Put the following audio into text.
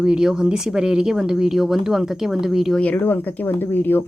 Video, ಹೊಂದಿಸಿ ಬರೆಯರಿಗೆ ಒಂದು video, 1 ಅಂಕಕ್ಕೆ ಒಂದು ವಿಡಿಯೋ, 2 ಅಂಕಕ್ಕೆ ಒಂದು ವಿಡಿಯೋ.